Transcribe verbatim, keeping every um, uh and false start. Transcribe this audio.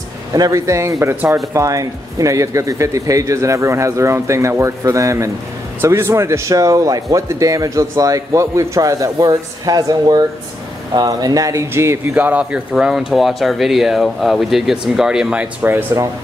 And everything, but it's hard to find, you know, you have to go through fifty pages and everyone has their own thing that worked for them. And so we just wanted to show like what the damage looks like, what we've tried that works, hasn't worked. Um, and Natty G, if you got off your throne to watch our video, uh, we did get some Guardian mite spray, so don't